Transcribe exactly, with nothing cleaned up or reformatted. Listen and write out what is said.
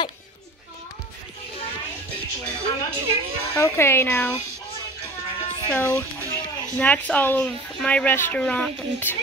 Okay, now. So that's all of my restaurant.